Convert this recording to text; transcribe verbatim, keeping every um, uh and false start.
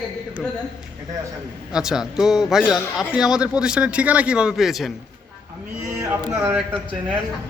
এটাই আশা করি। আচ্ছা, তো ভাইজান, আপনি আমাদের প্রতিষ্ঠানের ঠিকানা কিভাবে পেয়েছেন? আমি আপনার একটা চ্যানেল।